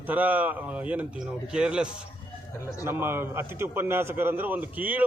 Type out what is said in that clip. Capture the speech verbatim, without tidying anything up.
ಥರ ಏನಂತೀವಿ ನಾವು, ಕೇರ್ಲೆಸ್. ನಮ್ಮ ಅತಿಥಿ ಉಪನ್ಯಾಸಕರಂದ್ರೆ ಒಂದು ಕೀಳು.